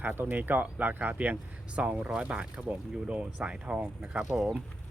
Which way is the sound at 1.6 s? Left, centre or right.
Right.